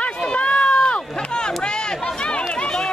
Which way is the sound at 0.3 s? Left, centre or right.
Left.